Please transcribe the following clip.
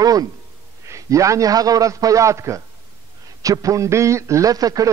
یعنی هغه ورځ په یاد که چې پونډۍ لڅه کړل.